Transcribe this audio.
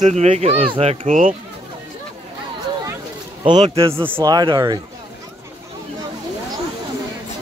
Didn't make it. Was that cool? Oh, look, there's the slide, Ari.